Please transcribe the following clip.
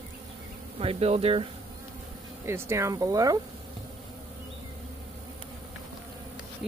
My builder is down below.